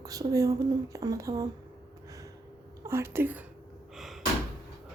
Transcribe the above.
Ve yorgunum ki anlatamam. Artık.